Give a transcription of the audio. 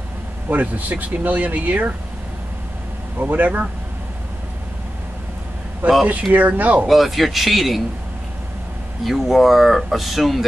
What is it, 60 million a year? Or whatever? But this year, no. Well, if you're cheating, you are assumed.